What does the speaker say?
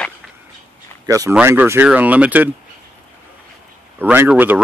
Got some Wranglers here, unlimited. A Wrangler with a